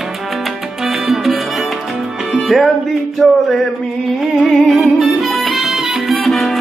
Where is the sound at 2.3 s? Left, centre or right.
Centre.